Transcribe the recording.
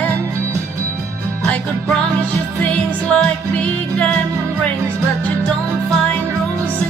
I could promise you things like big diamond rings, but you don't find roses.